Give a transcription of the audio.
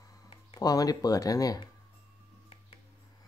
พ่อไม่ได้เปิดนะเนี่ย